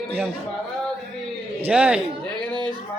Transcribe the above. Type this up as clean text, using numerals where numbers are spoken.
జై. జై గణేష్.